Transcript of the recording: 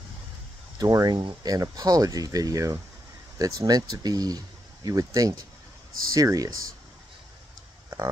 During an apology video that's meant to be, you would think, serious.